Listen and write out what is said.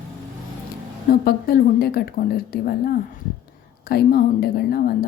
ನಾವು ಪಕ್ಕದಲ್ಲಿ ಉಂಡೆ ಕಟ್ಕೊಂಡಿರ್ತೀವಲ್ಲ, ಕೈಮಾ ಉಂಡೆಗಳನ್ನ ಒಂದು.